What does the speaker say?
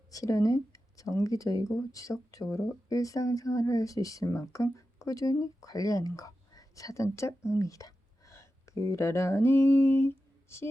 치료는 정기적이고 지속적으로 일상생활을 할 수 있을 만큼 꾸준히 관리하는 것. 사전적 의미이다. 그러려니.